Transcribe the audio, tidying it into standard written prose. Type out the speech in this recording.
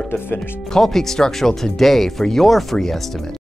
To finish. Call Peak Structural today for your free estimate.